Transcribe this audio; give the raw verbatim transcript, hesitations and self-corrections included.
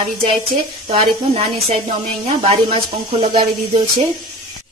આવી જાય છે. તો આ રીતનો નાની સાઈઝનો અમે અહીંયા બારીમાં જ પંખો લગાવી દીધો છે.